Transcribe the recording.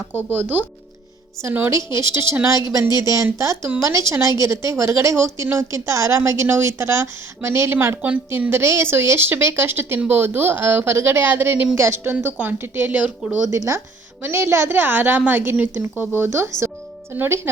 ಹಾಕೋಬೋದು. ಸೊ ನೋಡಿ ಎಷ್ಟು ಚೆನ್ನಾಗಿ ಬಂದಿದೆ ಅಂತ, ತುಂಬಾ ಚೆನ್ನಾಗಿರುತ್ತೆ. ಹೊರಗಡೆ ಹೋಗಿ ತಿನ್ನೋಕ್ಕಿಂತ ಆರಾಮಾಗಿ ನಾವು ಈ ಥರ ಮನೆಯಲ್ಲಿ ಮಾಡ್ಕೊಂಡು ತಿಂದರೆ ಸೊ ಎಷ್ಟು ಬೇಕಷ್ಟು ತಿನ್ಬೋದು. ಹೊರಗಡೆ ಆದರೆ ನಿಮಗೆ ಅಷ್ಟೊಂದು ಕ್ವಾಂಟಿಟಿಯಲ್ಲಿ ಅವ್ರು ಕೊಡೋದಿಲ್ಲ. ಮನೆಯಲ್ಲಿ ಆದರೆ ಆರಾಮಾಗಿ ನೀವು ತಿನ್ಕೋಬೋದು. ಸೊ ನೋಡಿ.